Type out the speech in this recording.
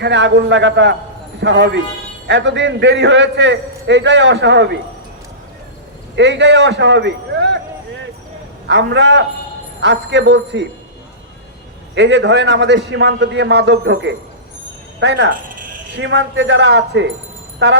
এখানে আগুন লাগাটা স্বাভাবিক। এতদিন দেরি হয়েছে, এইটাই অস্বাভাবিক, এইটাই অস্বাভাবিক। আমরা আজকে বলছি, এই যে ধরেন আমাদের সীমান্ত দিয়ে মাদক ঢোকে, তাই না? সীমান্তে যারা আছে তারা